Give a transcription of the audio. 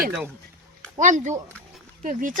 જાઉં. આમ જો કે.